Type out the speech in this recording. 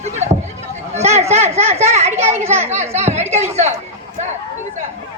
Sir sir sir sir அடிக்காதீங்க sir. Sir sir அடிக்காதீங்க sir. Sir விடுங்க சார்.